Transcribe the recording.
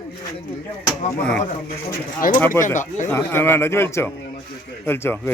ആ, പോട്ടെ. ആ, വേണ്ട, ഇജ്ജ് വലിച്ചോ വലിച്ചോ.